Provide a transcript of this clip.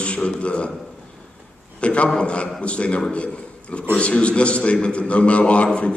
Should pick up on that, which they never did. And of course, here's this statement that no metallography